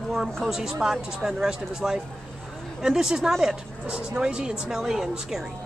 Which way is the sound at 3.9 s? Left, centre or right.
Centre.